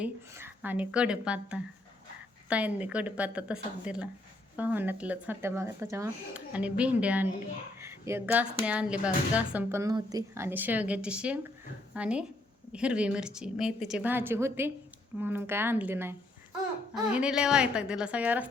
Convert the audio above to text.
आणि कढीपत्ता ताईंनी कढीपत्ता तसाच दिला, पाहुण्यातलंच होत्या बघा त्याच्यामुळं. आणि भेंडी आणली, एक गासणे आणली बघा, गासन पण नव्हती. आणि शेवग्याची शेंग आणि हिरवी मिरची, मेथीची भाजी होती म्हणून काय आणली नाही. आणि हिने लय वैताग दिला सगळ्या.